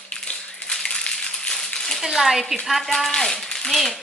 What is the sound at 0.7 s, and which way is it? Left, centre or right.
Coin, centre.